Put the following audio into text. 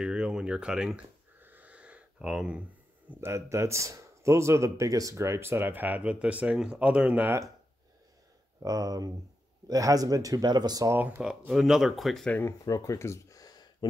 When you're cutting. Those are the biggest gripes that I've had with this thing. Other than that, it hasn't been too bad of a saw. Another quick thing, real quick, is when